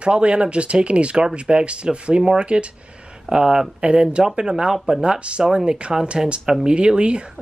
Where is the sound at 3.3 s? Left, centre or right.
Centre.